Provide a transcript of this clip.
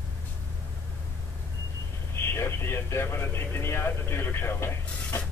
Chef, die Endeavour, dat ziet er niet uit natuurlijk zo, hè?